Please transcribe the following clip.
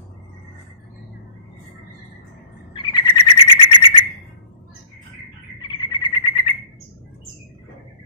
(no speech)